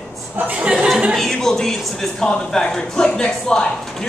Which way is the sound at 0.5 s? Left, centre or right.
Right.